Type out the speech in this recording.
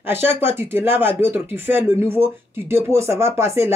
À chaque fois, tu te laves à d'autres, tu fais le nouveau, tu déposes, ça va passer.